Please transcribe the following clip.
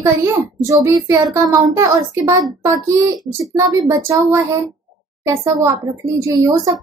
करिए जो भी फेयर का अमाउंट है, और उसके बाद बाकी जितना भी बचा हुआ है पैसा वो आप रख लीजिए, ये हो सकता।